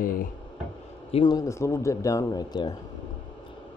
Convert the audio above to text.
Even look at this little dip down right there.